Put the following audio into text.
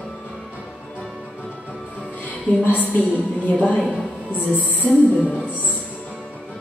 We must be nearby the symbols.